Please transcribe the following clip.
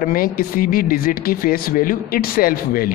में किसी भी डिजिट की face value itself value.